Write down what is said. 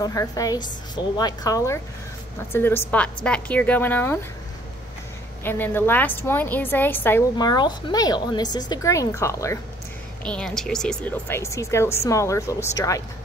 On her face, full white collar. Lots of little spots back here going on. And then the last one is a sable merle male, and this is the green collar. And here's his little face. He's got a smaller little stripe.